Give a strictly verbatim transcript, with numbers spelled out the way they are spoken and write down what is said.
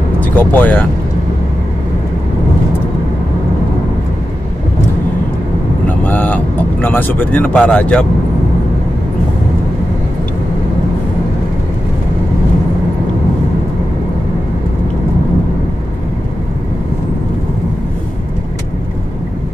Cikopo ya. Nama nama supirnya Pak Rajab.